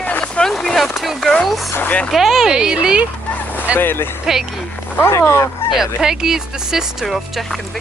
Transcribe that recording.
In the front we have two girls, Bailey and Bailey. Peggy. Oh. Yeah, Peggy is the sister of Jack and